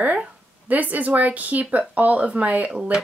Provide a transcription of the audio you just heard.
This is where I keep all of my lip